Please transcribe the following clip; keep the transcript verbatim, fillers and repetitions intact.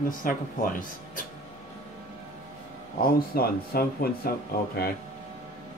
The second place. All of a sudden, seven point seven, okay.